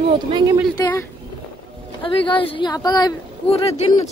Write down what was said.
बहुत महंगे मिलते हैं। अभी गाइस यहाँ पर पूरे दिन।